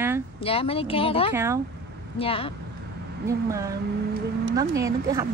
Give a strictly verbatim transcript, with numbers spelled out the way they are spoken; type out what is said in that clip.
Dạ, Medicare đó. Medi-Cal. Dạ. Nhưng mà nó nghe nó cứ hâm.